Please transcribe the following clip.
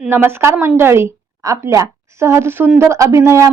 नमस्कार मंडळी, आपल्या सहज सुंदर अभिनया.